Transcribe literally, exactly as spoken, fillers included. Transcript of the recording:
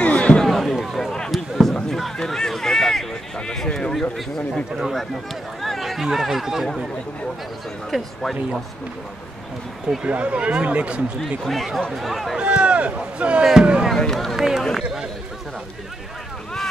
Üldiselt suht kerge edasi võtta, aga see ongi Nii rahulikult teeb kõike. Kes? Reio. Kogu aeg, null eksimused, kõik omaks. Reio.